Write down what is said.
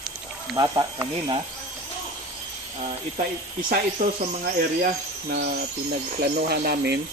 Bata kanina. Isa ito sa mga area na pinagplanuhan namin.